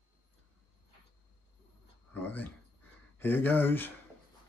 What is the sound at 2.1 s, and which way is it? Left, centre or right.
Speech, centre.